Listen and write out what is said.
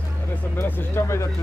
अरे सब मेरा सिस्टम है इधर।